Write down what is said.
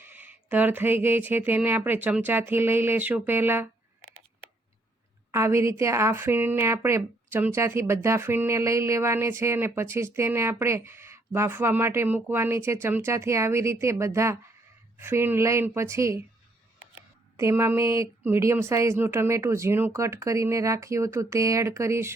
તર થઈ ગઈ છે. તેને આપણે ચમચાથી લઈ લેશું પહેલાં. આવી રીતે આ ફીણને આપણે ચમચાથી બધા ફીણને લઈ લેવાની છે અને પછી જ તેને આપણે બાફવા માટે મૂકવાની છે. ચમચાથી આવી રીતે બધા ફીણ લઈને પછી તેમાં મેં એક મીડિયમ સાઇઝનું ટમેટું ઝીણું કટ કરીને રાખ્યું હતું તે એડ કરીશ.